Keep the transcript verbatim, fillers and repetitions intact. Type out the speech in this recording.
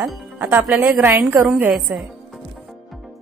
आता आपल्याला हे ग्राइंड करून घ्यायचं आहे.